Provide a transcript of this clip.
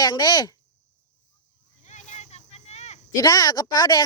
งเด้ จีน่าเอากระเป๋าแดง